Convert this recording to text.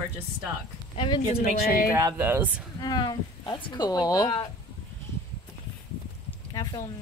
Are just stuck. You have to make sure you grab those. That's cool. Now film.